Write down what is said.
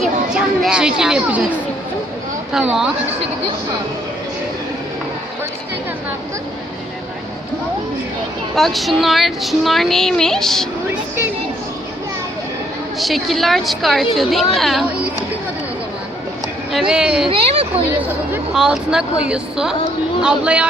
Yapacağım ne Şekil yapacaksın. Tamam. Gidiyor mu? Barış'tayken ne yaptın? Bak şunlar neymiş? Şekiller çıkartıyor, değil mi? İyi sıkılmadın o zaman. Evet. Buraya mı koyuyorsun? Altına koyuyorsun. Ablaya.